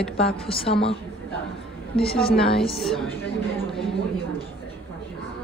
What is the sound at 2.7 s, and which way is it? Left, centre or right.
Speech, centre.